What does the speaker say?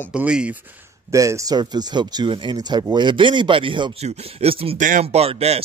Believe that Surface helped you in any type of way. If anybody helped you, it's some damn Bardache.